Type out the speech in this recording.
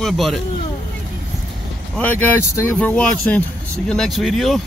About it. All right, guys, thank you for watching. See you next video.